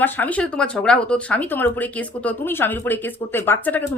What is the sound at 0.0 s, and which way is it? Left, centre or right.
Speech, centre.